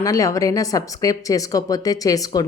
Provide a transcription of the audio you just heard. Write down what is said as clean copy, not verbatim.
ఎవరైనా సబ్స్క్రైబ్ చేసుకోకపోతే చేసుకోండి.